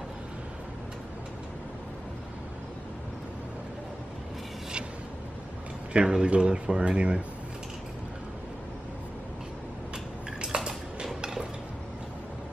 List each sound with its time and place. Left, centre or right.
5.9 s speech: centre
10.4 s cutlery: centre
11.1 s dishes: centre